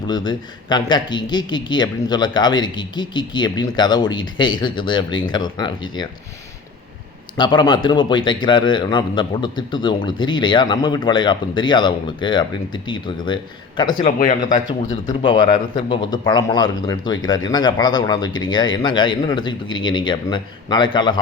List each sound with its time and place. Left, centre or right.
0.1 s speech: centre
7.3 s a man's voice: centre
14.0 s speech: left
15.0 s a man's voice: centre